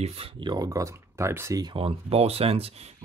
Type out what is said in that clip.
If you got Type-C on both ends.